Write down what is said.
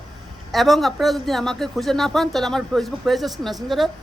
এবং আপনারা যদি আমাকে খুঁজে না পান তাহলে আমার ফেসবুক পেজ আছে, মেসেঞ্জারে।